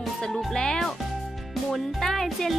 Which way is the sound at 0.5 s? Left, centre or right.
Left.